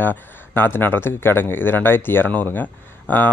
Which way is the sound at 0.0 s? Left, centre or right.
Left.